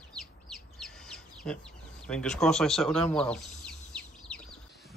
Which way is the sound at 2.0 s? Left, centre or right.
Centre.